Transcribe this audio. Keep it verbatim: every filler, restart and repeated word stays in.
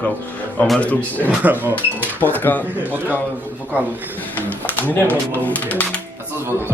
O, masz tu. O. Potka, potka wokalu. Nie, nie wiem. A co z wodą?